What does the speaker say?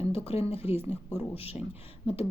Ендокринних різних порушень, метаболічних.